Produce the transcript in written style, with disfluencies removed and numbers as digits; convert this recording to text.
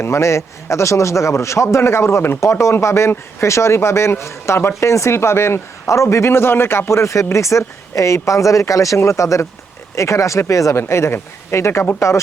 মানে এত সুন্দর সুন্দর কাপড়, সব ধরনের কাপড় পাবেন, কটন পাবেন, ফেসওয়ারি পাবেন, তারপর টেন্সিল পাবেন, আরও বিভিন্ন ধরনের কাপড়ের ফেব্রিক্সের এই পাঞ্জাবির কালেকশনগুলো তাদের এখানে আসলে পেয়ে যাবেন। এই দেখেন, এইটা কাপড়টা আরও।